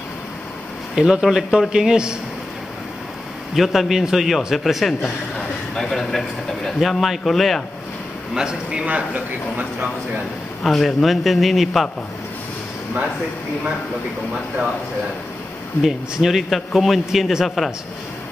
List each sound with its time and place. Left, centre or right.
0.9 s speech: centre
3.5 s speech: centre
5.9 s a man's voice: centre
6.7 s speech: centre
8.4 s a man's voice: centre
10.6 s speech: centre
15.8 s speech: centre